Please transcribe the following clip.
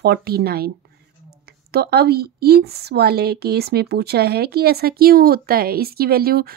49। तो अब इस वाले केस में पूछा है कि ऐसा क्यों होता है, इसकी वैल्यू।